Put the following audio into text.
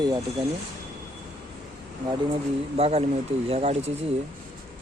या ठिकाणी गाडीमध्ये बघायला मिळते. ह्या गाडीची जी आहे.